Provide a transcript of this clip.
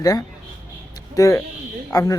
এটা। তো আপনার।